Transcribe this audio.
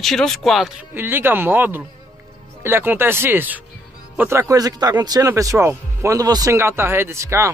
Tira os quatro e liga módulo, ele acontece isso. Outra coisa que tá acontecendo, pessoal, quando você engata a ré desse carro,